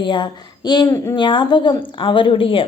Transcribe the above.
என் ஞாபகம் அவருடைய.